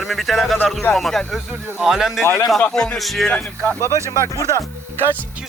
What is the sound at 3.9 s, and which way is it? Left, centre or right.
Speech, left.